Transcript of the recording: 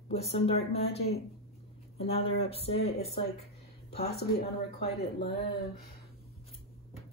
With some dark magic, and now they're upset. It's like possibly unrequited love.